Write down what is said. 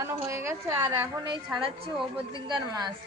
হয়ে গেছে, আর এখন এই ছাড়াচ্ছি ওপর দিককার মাছ।